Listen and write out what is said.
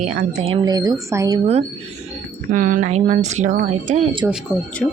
అంత ఏం లేదు. 5-9 మంత్స్లో అయితే చూసుకోవచ్చు.